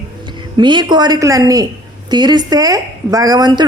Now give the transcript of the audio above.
మీ కోరికలన్నీ తీరిస్తే భగవంతుడు.